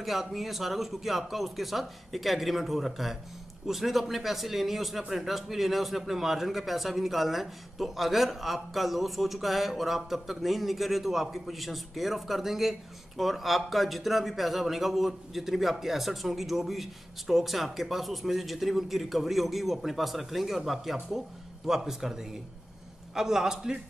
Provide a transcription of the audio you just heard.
के आदमी है सारा कुछ, क्योंकि आपका उसके साथ एक एग्रीमेंट हो रखा है। उसने तो अपने पैसे लेनी है, उसने अपना इंटरेस्ट भी लेना है, उसने अपने मार्जिन का पैसा भी निकालना है। तो अगर आपका लॉस हो चुका है और आप तब तक नहीं निकल रहे तो आपकी position care of कर देंगे और आपका जितना भी पैसा बनेगा, वो जितनी भी आपकी एसेट्स होंगी, जो भी स्टॉक्स हैं आपके पास, उसमें से जितनी भी उनकी रिकवरी होगी वो अपने पास रख लेंगे और बाकी आपको वापस कर देंगे। अब लास्टली।